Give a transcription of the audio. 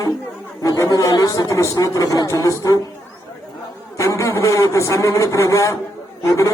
మీ వందనాలు, స్తుతులు, స్తోత్రములు చెల్లిస్తూ తండ్రి, ఇదిగో ఈ యొక్క సమయంలో ప్రభా, మీ బిడ్డలు.